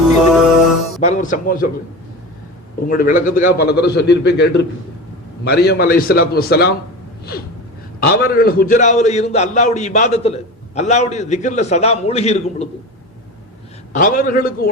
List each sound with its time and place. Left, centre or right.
1.0 s a man's voice: left
2.8 s a man's voice: left
8.0 s a man's voice: left
13.9 s a man's voice: left